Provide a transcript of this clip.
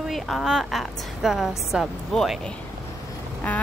We are at the Savoy.